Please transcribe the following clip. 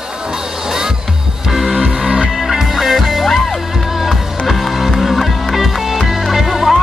(no speech)